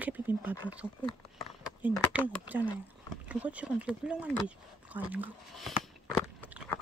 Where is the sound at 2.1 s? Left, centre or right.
Centre.